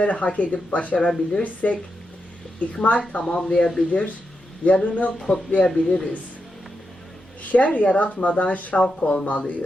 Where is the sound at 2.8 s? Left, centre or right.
Left.